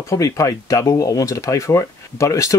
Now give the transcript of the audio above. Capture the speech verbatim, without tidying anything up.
I probably paid double what I wanted to pay for it, but it was still